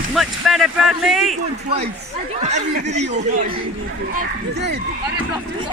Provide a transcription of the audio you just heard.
Much better, Bradley. Going twice. Every video. You did. I did not do that.